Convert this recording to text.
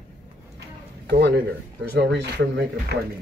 Go on in there. There's no reason for him to make an appointment.